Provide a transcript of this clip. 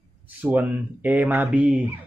ส่วน A มา B